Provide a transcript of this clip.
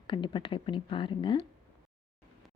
கண்டிப்பாக ட்ரை பண்ணி பாருங்கள்.